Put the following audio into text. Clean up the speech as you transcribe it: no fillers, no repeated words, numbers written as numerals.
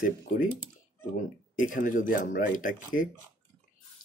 save করি এবং এখানে যদি আমরা এটাকে